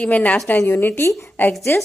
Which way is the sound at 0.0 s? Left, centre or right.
Left.